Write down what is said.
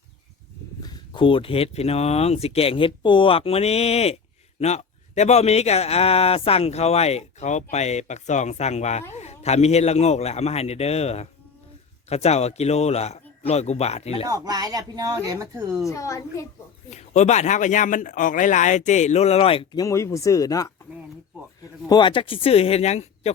ขูดเห็ดพี่น้อง สิแกงเห็ดปวกมื้อนี้เนาะ แต่บ่มีก็สั่งเขาไว้ เขาไปปากซองสั่งว่า ถ้ามีเห็ดละโงกแล้วเอามาให้แหน่เด้อ เขาเจ้าว่ากิโลละ 100 กว่าบาทนี่แหละ มันออกหลายแล้วพี่น้อง เดี๋ยวมาถือ ช้อนเห็ดปวก โอ้ย บ้านเฮาก็ยามมันออกหลายๆ เจ้ โลละ 100 ยังบ่มีผู้ซื้อเนาะ แม่น เห็ดปวก เห็ดละโงก เพราะว่าจักสิซื้อเฮ็ดหยัง เจ้า